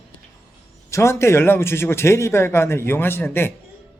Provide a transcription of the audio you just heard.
저한테 연락을 주시고 제일이발관을 이용하시는데.